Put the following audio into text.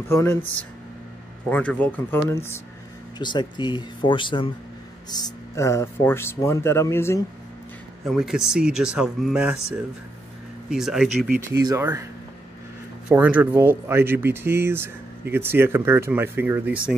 Components, 400 volt components, just like the Forcem Force 1 that I'm using. And we could see just how massive these IGBTs are. 400 volt IGBTs, you could see it compared to my finger. These things